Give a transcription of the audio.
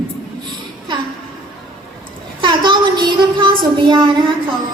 ค่ะ ค่ะก็วันนี้ต้นข้าวสุปยานะคะขอ